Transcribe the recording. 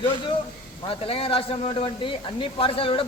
ఈరోజు మన తెలంగాణ రాష్ట్రంలో ఉన్నటువంటి అన్ని పాఠశాలలు కూడా.